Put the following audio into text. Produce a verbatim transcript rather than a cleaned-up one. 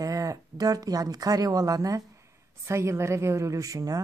dört yani kare olanı sayıları ve örülüşünü.